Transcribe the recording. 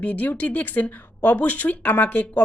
ভিডিওটি দেখছেন অবশ্যই আমাকে।